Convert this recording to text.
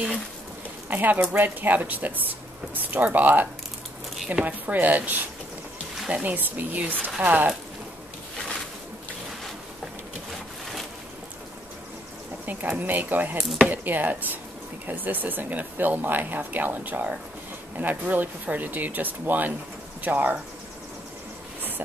I have a red cabbage that's store-bought in my fridge that needs to be used up. I think I may go ahead and get it because this isn't going to fill my half-gallon jar, and I'd really prefer to do just one jar. So.